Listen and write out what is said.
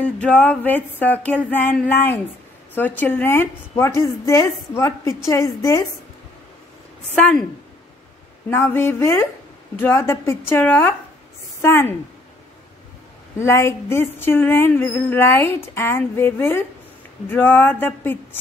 Draw with circles and lines. So children, what is this? What picture is this? Sun. Now we will draw the picture of sun. Like this, children, we will write and we will draw the picture.